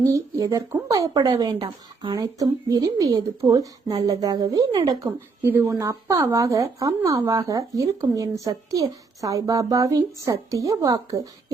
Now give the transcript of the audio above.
நீ எதற்கும் பயப்பட வேண்டாம். அனைத்தும் விரும்பியது போல் நல்லதாகவே நடக்கும். இது உன் அப்பாவாக அம்மாவாக இருக்கும் என் சத்திய சாய்பாபாவின் சத்திய வாக்கு.